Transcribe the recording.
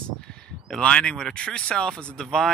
Aligning with our true self as a divine.